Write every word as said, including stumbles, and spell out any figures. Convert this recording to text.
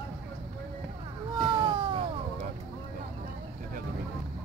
Whoa! It has a rhythm.